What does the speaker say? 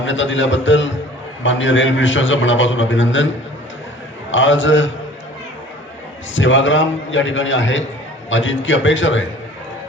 मान्यता दिल्याबद्दल माननीय रेल मिनिस्टरांचं मनापासून अभिनंदन. आज सेवाग्राम या ठिकाणी आहे. माझी इतकी अपेक्षा राहील.